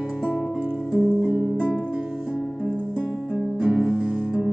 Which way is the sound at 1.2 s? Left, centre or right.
Centre.